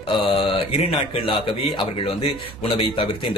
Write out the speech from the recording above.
2 நாட்களாகவே அவர்கள் வந்து உணவை தவிர்த்து இந்த